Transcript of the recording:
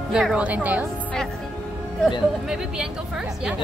The role entails? Maybe Bien go first, yeah.